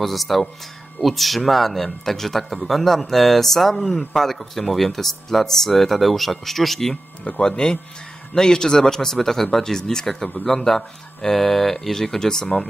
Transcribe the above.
Pozostał utrzymany. Także tak to wygląda. Sam park, o którym mówiłem, to jest plac Tadeusza Kościuszki, dokładniej. No i jeszcze zobaczmy sobie trochę bardziej z bliska, jak to wygląda, jeżeli chodzi o samą